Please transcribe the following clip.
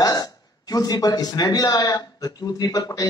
Q3 पर इसने भी लगाया तो Q3 पर पोटेंशियल।